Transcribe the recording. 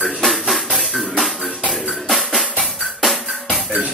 A gente.